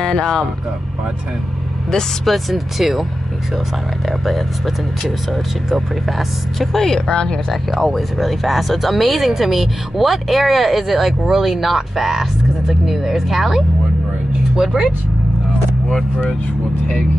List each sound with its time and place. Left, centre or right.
0.0 s speech: centre
2.2 s speech: centre
5.7 s speech: centre
7.1 s speech: centre
7.8 s speech: centre